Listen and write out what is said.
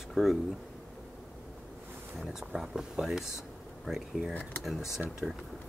Screw in its proper place right here in the center.